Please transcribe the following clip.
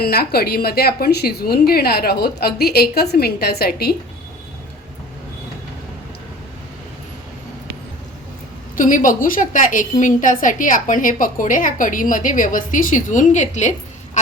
त्यांना कढीमध्ये आपण शिजवून घेणार आहोत अगदी एकच मिनिटासाठी. तुम्ही बघू शकता 1 मिनिटासाठी आपण हे पकोडे ह्या कढीमध्ये व्यवस्थित शिजवून घेतलेत.